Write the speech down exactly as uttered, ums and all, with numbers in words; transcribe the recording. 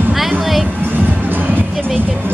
I like Jamaican.